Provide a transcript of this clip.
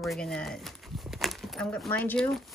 Mind you,